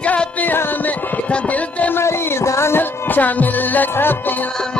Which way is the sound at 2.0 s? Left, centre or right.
Left.